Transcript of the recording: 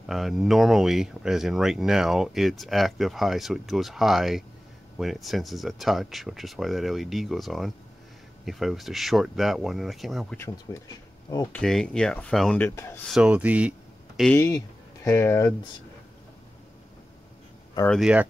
Normally, as in right now, it's active high, so it goes high when it senses a touch, which is why that LED goes on. If I was to short that one, and I can't remember which one's which. Okay, yeah, found it. So the A pads are the active.